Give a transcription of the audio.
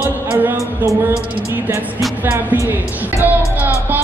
All around the world, indeed, that's Geek Fam PH. Itong